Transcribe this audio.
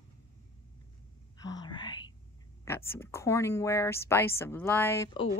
All right. Got some Corningware, Spice of Life. Oh,